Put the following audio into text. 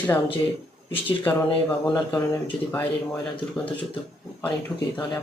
যে বৃষ্টির কারণে বা বন্যার কারণে যদি বাইরের ময়লা দুর্গন্ধযুক্ত পানি ঢুকে তাহলে।